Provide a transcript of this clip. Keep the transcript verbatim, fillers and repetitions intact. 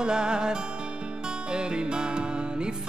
E rimani.